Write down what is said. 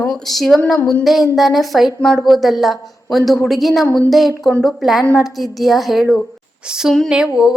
ಶಿವಮ್ನ ಮುಂದೆಯಿಂದಾನೇ fight ಮಾಡ್ಬೋದಲ್ಲ, ಒಂದು ಹುಡುಗಿನ ಮುಂದೆ ಇಟ್ಕೊಂಡು ಪ್ಲಾನ್ ಮಾಡ್ತಿದ್ದೀಯಾ ಹೇಳು. ಸುಮ್ನೆ.